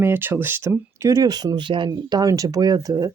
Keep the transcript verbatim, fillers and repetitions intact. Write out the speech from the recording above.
Çalıştım. Görüyorsunuz yani daha önce boyadığı.